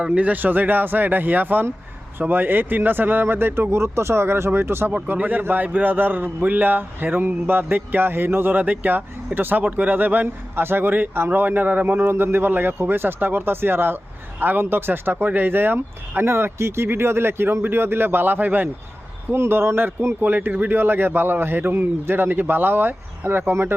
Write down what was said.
নিজস্ব যেটা আছে এটা হিয়াফান। সবাই এই তিনটা চ্যানেলের মধ্যে একটু গুরুত্ব সহকারে সবাই একটু সাপোর্ট করবেন। নিজের ভাই বিরাদার বললা হেরম বা দেখা সেই নজরে দেখা একটু সাপোর্ট করে যাবেন। আশা করি আমরা অন্যরা মনোরঞ্জন দিবার লাগে খুবই চেষ্টা করতেছি আর আগন্তক চেষ্টা করে যাই। আপনারা কি কি ভিডিও দিলে, কিরম ভিডিও দিলে বালা পাইবেন, কোন ধরনের কোন কোয়ালিটির ভিডিও লাগে বালা, হেরম যেটা নাকি বালা হয়, আপনারা কমেন্টের।